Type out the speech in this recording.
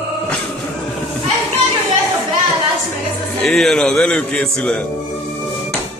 Ez nagyon jó ez a beállás, meg ez az Éljen az előkészület!